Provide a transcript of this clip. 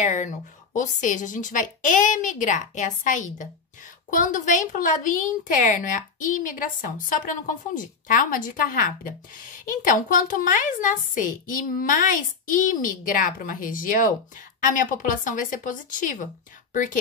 Externo, ou seja, a gente vai emigrar, é a saída. Quando vem para o lado interno, é a imigração, só para não confundir, tá? Uma dica rápida. Então, quanto mais nascer e mais imigrar para uma região, a minha população vai ser positiva, porque